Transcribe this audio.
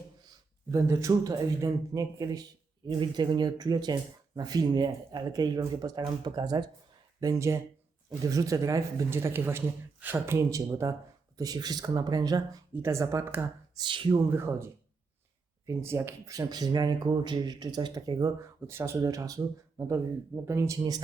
Będę czuł to ewidentnie kiedyś, jeżeli tego nie odczujecie na filmie, ale kiedyś wam się postaram pokazać, będzie, gdy wrzucę drive, będzie takie właśnie szarpnięcie, bo to się wszystko napręża i ta zapadka z siłą wychodzi. Więc jak przy zmianie kół czy coś takiego od czasu do czasu, no to nic się nie stanie.